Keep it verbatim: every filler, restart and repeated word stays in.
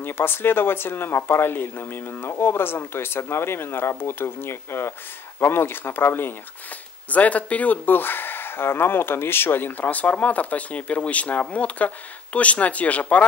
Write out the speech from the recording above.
Не последовательным, а параллельным именно образом, то есть одновременно работаю в не, э, во многих направлениях. За этот период был э, намотан еще один трансформатор, точнее первичная обмотка, точно те же параметры.